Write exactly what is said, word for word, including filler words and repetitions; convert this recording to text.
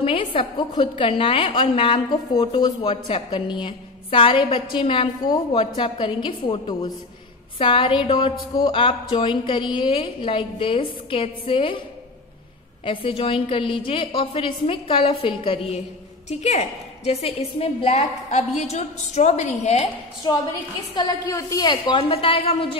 में सबको खुद करना है और मैम को फोटोज व्हाट्सएप करनी है। सारे बच्चे मैम को व्हाट्सएप करेंगे फोटोज। सारे डॉट्स को आप ज्वाइन करिए like this, sketch से ऐसे ज्वाइन कर लीजिए और फिर इसमें कलर फिल करिए, ठीक है। जैसे इसमें ब्लैक, अब ये जो स्ट्रॉबेरी है, स्ट्रॉबेरी किस कलर की होती है, कौन बताएगा मुझे?